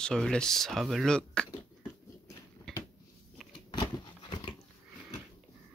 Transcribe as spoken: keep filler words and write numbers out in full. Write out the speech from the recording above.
So let's have a look.